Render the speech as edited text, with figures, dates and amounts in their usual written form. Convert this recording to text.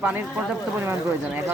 পানির পর্যাপ্ত পরিমাণ প্রয়োজন। এখন।